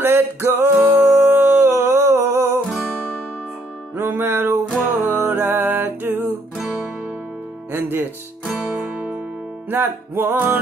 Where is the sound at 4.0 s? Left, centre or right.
Right.